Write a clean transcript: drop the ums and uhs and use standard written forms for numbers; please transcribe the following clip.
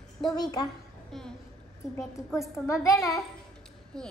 Ludovica, ti metti questo, va bene? Sì.